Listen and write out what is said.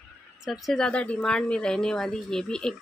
सबसे ज़्यादा डिमांड में रहने वाली ये भी एक।